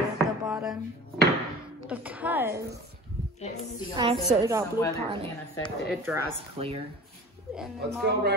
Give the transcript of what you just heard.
At the bottom because I accidentally got blue on it. Can't affect it. It dries clear. And then Let's go.